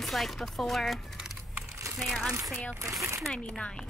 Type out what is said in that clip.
Like before, they are on sale for $6.99.